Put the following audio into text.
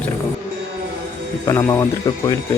வச்சுருக்கோம். இப்போ நம்ம வந்திருக்க கோயில் பேர்.